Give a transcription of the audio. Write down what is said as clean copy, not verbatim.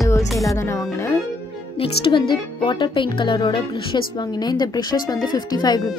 ஹோல்சேலாக தான் நான் வாங்கினேன். நெக்ஸ்ட் வந்து வாட்டர் பெயிண்ட் கலரோட ப்ரஷஸ் வாங்கினேன். இந்த ப்ரஷஸ் வந்து 55 ருபீஸ்.